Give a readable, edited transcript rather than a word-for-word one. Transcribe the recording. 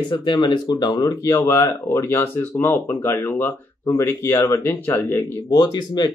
देख सकते हैं मैंने इसको डाउनलोड किया हुआ है और यहाँ से इसको मैं ओपन कर लूँगा तो मेरी KR version चल जाएगी। बहुत ही इसमें।